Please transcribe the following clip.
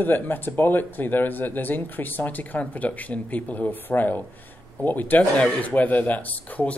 That metabolically there's increased cytokine production in people who are frail. What we don't know is whether that's